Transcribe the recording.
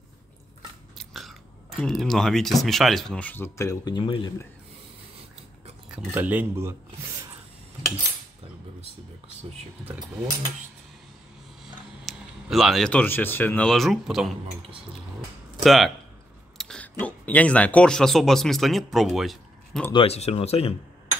Немного, видите, смешались, потому что тут тарелку не мыли, блядь. Кому-то лень было. Так, беру себе кусочек. Так, значит. Ладно, я тоже сейчас наложу, потом. Мамке сразу. Так. Ну, я не знаю, корж особо смысла нет пробовать. Ну, давайте все равно оценим.